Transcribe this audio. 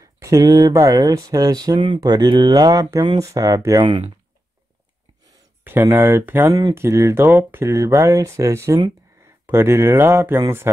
필발 세신 버릴라 병사병. 편할편 길도 필발 세신 버릴라 병사.